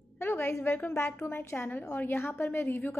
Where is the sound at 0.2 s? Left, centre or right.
Left.